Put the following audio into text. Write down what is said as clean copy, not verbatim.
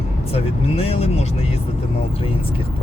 Це відмінили, можна їздити на українських.